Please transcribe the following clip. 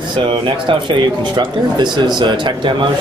So next I'll show you Constructor. This is a tech demo.